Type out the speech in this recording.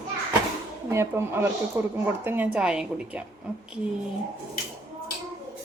ഇനി അപ്പം അവർക്ക് കുറുക്കും കൊടുത്ത് ഞാൻ ചായയും കുടിക്കാം. ഓക്കേ.